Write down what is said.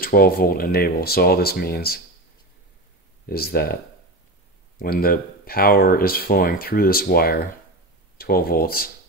12 volt enable. So all this means is that when the power is flowing through this wire, 12 volts,